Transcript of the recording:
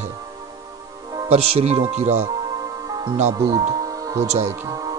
है, पर शरीरों की राह नाबूद हो जाएगी।